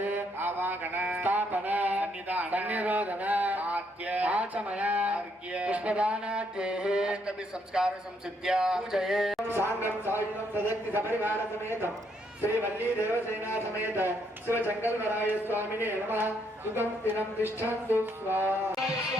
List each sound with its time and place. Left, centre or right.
0.0 s mantra: right
1.0 s music: right
8.4 s a sound: centre
9.5 s speech: right